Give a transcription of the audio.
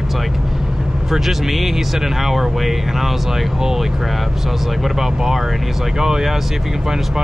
Like, for just me, he said an hour wait, and I was like, holy crap. So I was like, what about bar? And he's like, oh yeah, see if you can find a spot.